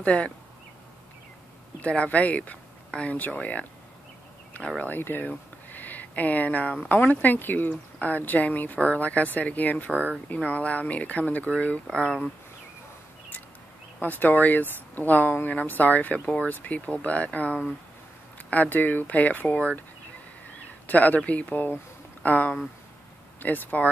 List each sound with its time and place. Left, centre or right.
0.0 s speech: centre
1.8 s speech: left
4.8 s speech: left
11.9 s speech: centre
14.0 s speech: left
19.4 s speech: centre
20.8 s speech: left